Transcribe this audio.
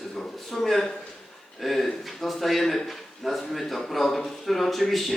Zł. W sumie dostajemy, nazwijmy to produkt, który oczywiście